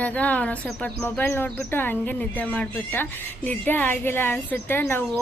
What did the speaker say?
ಆಗ ಅವನು ಸ್ವಲ್ಪ ಹೊತ್ತು ಮೊಬೈಲ್ ನೋಡಿಬಿಟ್ಟು ಹಂಗೆ ನಿದ್ದೆ ಮಾಡಿಬಿಟ್ಟ. ನಿದ್ದೆ ಆಗಿಲ್ಲ ಅನಿಸುತ್ತೆ. ನಾವು.